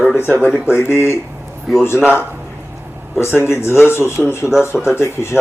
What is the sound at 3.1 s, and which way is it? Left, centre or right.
Speech, left.